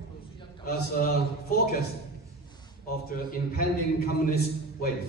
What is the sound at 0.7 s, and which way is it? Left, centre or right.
Speech, left.